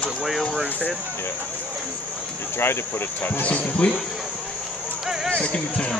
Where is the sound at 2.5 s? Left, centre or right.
Left.